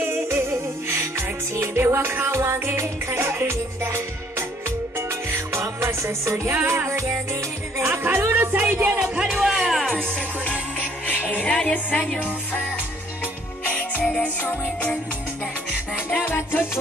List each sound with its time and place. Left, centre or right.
0.0 s music: right
6.5 s music: right
8.9 s speech: centre
9.5 s music: centre
11.1 s music: left
14.0 s music: centre
16.3 s music: left